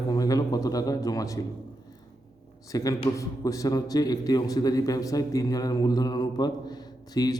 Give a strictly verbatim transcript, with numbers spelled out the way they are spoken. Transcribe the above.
কমে গেল, কত টাকা জমা ছিল? সেকেন্ড কোয়েশ্চেন হচ্ছে, একটি অংশীদারি ব্যবসায় তিনজনের মূলধনের অনুপাত থ্রি।